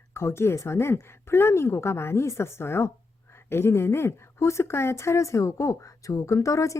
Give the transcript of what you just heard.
거기에서는 플라밍고가 많이 있었어요. 에리네는 호숫가에 차를 세우고 조금 떨어진